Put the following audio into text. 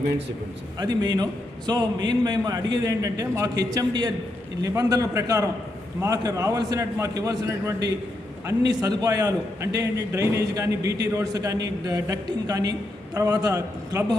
అది main. So main మేము అడిగేది ఏంటంటే, మాకు హెచ్ఎండిఏ నిబంధనల ప్రకారం మాకు ఇవ్వాల్సినటువంటి అన్ని సదుపాయాలు అంటే ఏంటి, డ్రైనేజ్ కానీ, బీటీ రోడ్స్ కానీ, డక్టింగ్ కానీ, తర్వాత క్లబ్.